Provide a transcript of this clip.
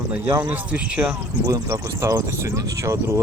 В наявності ще. Будемо також ставити сьогодні ще другу.